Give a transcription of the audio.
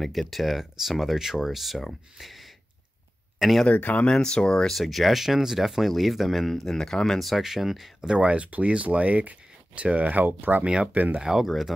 To get to some other chores. So any other comments or suggestions, definitely leave them in the comment section. Otherwise, please like to help prop me up in the algorithm.